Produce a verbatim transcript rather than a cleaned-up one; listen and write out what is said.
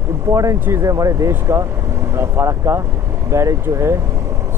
Important चीज़ है हमारे देश का, फरक्का बैरेज जो है।